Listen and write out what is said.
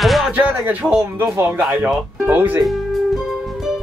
好，我將你嘅錯誤都放大咗，好事。